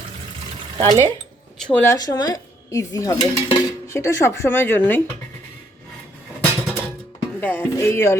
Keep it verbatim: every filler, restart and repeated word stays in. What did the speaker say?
তাহলে ছোলার সময় ইজি হবে, সেটা সব সময়ের জন্যই। ব্যাস, এই।